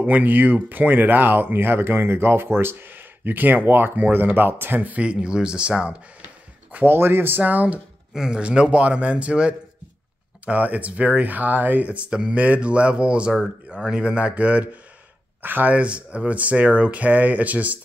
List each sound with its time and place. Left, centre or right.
0.0 s speech: right
6.7 s speech: right
8.1 s a man's voice: centre